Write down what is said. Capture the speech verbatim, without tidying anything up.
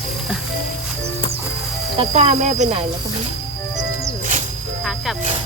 ตะกร้าแม่ไปไหนแล้วก็ไม่ ขากลับ